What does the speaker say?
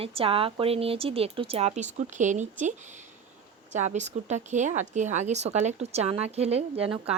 চা করে নিয়েছি, দিয়ে একটু চা বিস্কুট খেয়ে নিচ্ছি। চা বিস্কুটটা খেয়ে আজকে আগে সকালে একটু চা না খেলে যেন।